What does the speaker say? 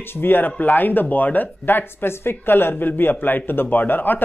We are applying the border, that specific color will be applied to the border automatically.